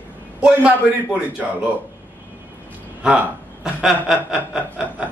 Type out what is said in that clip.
ওই মাপেরই পরিচালক। হ্যাঁ।